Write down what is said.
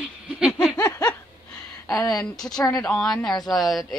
And then to turn it on, there's a